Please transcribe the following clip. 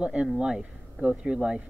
In life go through life.